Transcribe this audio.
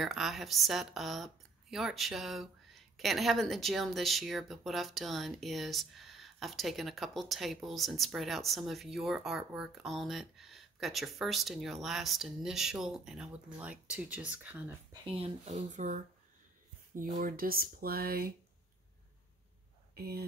I have set up the art show. Can't have it in the gym this year, but what I've done is I've taken a couple tables and spread out some of your artwork on it. I've got your first and your last initial, and I would like to just kind of pan over your display. And